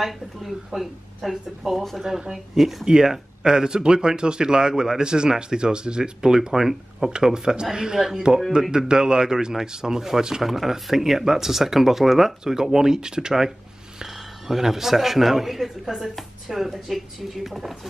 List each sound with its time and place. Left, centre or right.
0.0 s speech: centre
2.0 s speech: centre
2.3 s speech: centre
2.8 s speech: centre